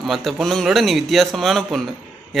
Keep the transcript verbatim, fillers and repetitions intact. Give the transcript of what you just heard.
மற்ற பொண்ணுங்களோட நீ வித்தியாசமான பொண்ணு.